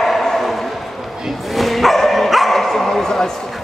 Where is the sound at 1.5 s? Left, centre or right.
Centre.